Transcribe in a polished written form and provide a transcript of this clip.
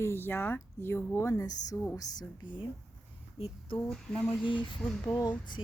І я його несу у собі. І тут на моїй футболці.